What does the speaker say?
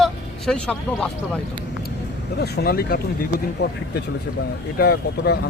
সেই স্বপ্ন বাস্তবায়িত। দাদা, সোনালী খাতুন দীর্ঘদিন পর ফিরতে চলেছে, বা এটা কতটা?